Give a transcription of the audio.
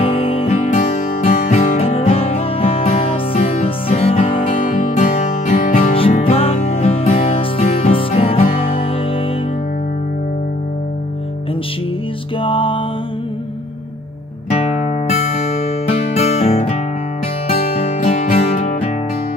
And laughs in the sun. She flies through the sky, and she's gone.